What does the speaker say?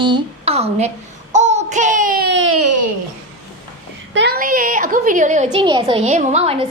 အောင်နဲ့ Okay တရောင်းလေးအခုဗီဒီယိုလေးကိုကြည့်နေရဆိုရင်မမဝိုင်းတို့။